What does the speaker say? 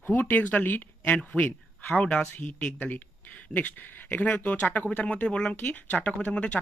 Who takes the lead and when? How does he take the lead? Next, এখানে তো চারটা কবিতার মধ্যে বললাম কি, চারটা কবিতার মধ্যে।